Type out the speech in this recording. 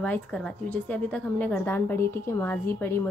Revise करवाती हूँ। जैसे अभी तक हमने गर्दान पढ़ी, ठीक है, माजी पढ़ी,